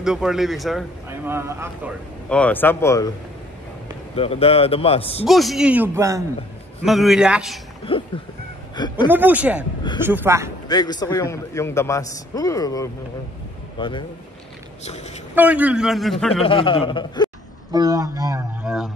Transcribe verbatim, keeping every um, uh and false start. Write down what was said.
Do for a living, sir? I'm an actor. Oh, sample. The, the, the mass. Gusto niyo bang mag-relax? Umupo siya. Sofa. Hindi, gusto ko yung, yung the mass. Ano yun?